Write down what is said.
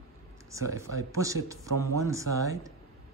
So if I push it from one side,